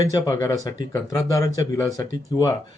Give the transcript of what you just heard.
पगारासाठी, कंत्राटदारांच्या बिलासाठी किंवा